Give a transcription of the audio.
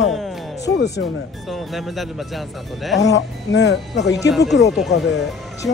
そうですよね。そう、なめだるまちゃんさんとね。あら、ね、なんか池袋とかで。違